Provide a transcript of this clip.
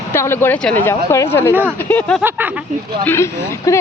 তাহলে ঘরে চলে যাও, ঘরে চলে যাও। কোথায়?